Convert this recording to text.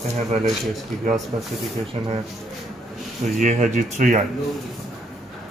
हैं पहले कि इसकी क्या स्पेसिफिकेशन है। तो ये है जी 3i।